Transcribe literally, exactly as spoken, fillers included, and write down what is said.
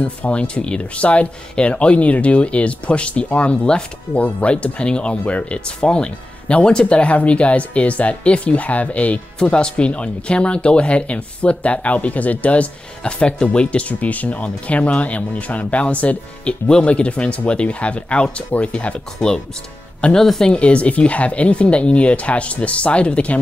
Falling to either side, and all you need to do is push the arm left or right depending on where it's falling. Now, one tip that I have for you guys is that if you have a flip out screen on your camera, go ahead and flip that out because it does affect the weight distribution on the camera, and when you're trying to balance it, it will make a difference whether you have it out or if you have it closed. Another thing is if you have anything that you need to attach to the side of the camera,